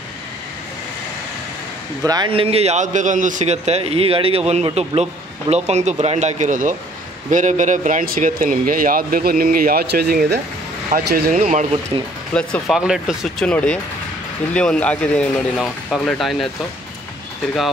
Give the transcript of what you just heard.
Brand ನಿಮಗೆ ಯಾವ್ದು ಬೇಕಂದ್ರೂ ಸಿಗುತ್ತೆ. ಈ ಗಾಡಿಗೆ ಬಂದ್ಬಿಟ್ಟು ಬ್ಲೋಪಂಗ್ದು ಬ್ರ್ಯಾಂಡ್ ಹಾಕಿರೋದು. ಬೇರೆ ಬೇರೆ ಬ್ರ್ಯಾಂಡ್ ಸಿಗುತ್ತೆ ನಿಮಗೆ. ಯಾವ್ದು ಬೇಕು ನಿಮಗೆ, ಯಾವ ಚಾಯ್ಸಿಂಗ್ ಇದೆ ಆ ಚಾಯ್ಸಿಂಗ್ನು ಮಾಡಿಕೊಡ್ತೀನಿ. ಪ್ಲಸ್ ಫಾಗ್ಲೈಟು ಸ್ವಿಚ್ಚು ನೋಡಿ, ಇಲ್ಲಿ ಒಂದು ಹಾಕಿದ್ದೀನಿ ನೋಡಿ ನಾವು. ಫಾಗ್ಲೈಟ್ ಆನ್ ಆಯಿತು, ತಿರ್ಗಾ.